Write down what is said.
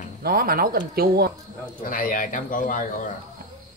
Nó mà nấu canh chua. Cái này giờ chấm coi qua rồi.